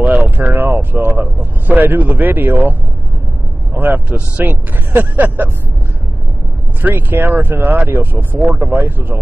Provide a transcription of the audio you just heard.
That'll turn out. So when I do the video, I'll have to sync 3 cameras and audio, so 4 devices I'll